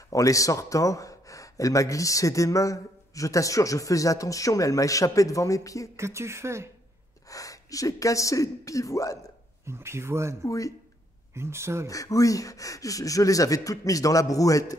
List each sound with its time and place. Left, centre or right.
0.1 s speech: left
5.9 s speech: right
7.2 s speech: left
9.7 s speech: right
10.4 s speech: left
11.3 s speech: right
11.9 s speech: left